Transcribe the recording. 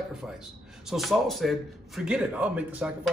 Sacrifice. So Saul said, forget it, I'll make the sacrifice.